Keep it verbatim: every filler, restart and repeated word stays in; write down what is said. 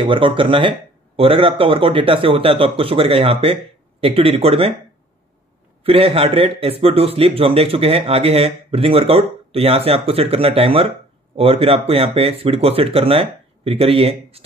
Workout करना है। और अगर आपका workout data save होता है तो आपको शो करेगा यहाँ पे एक्टिविटी रिकॉर्ड में। फिर है heart rate, S P O two, sleep जो हम देख चुके हैं। आगे है ब्रीदिंग वर्कआउट, तो यहाँ से आपको सेट करना है टाइमर और फिर आपको यहाँ पे स्पीड को सेट करना है। फिर करिए।